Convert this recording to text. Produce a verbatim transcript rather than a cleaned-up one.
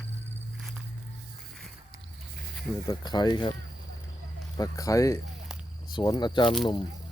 นี่ตะไคร้ครับ ตะไคร้ สวนอาจารย์หนุ่ม